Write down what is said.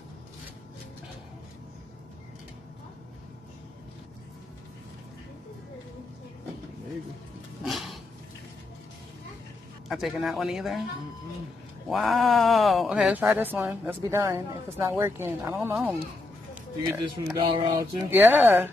Maybe. I'm taking that one either? Mm-mm. Wow. Okay, let's try this one. Let's be done. If it's not working, I don't know. You get this from the dollar aisle too? Yeah.